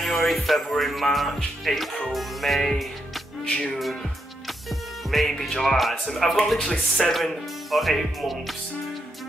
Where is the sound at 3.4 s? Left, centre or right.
Left.